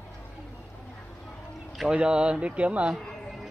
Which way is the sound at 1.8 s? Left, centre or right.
Centre.